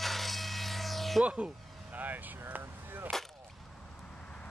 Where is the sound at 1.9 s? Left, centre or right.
Right.